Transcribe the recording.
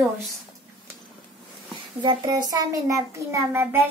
Już. Zapraszamy na finał.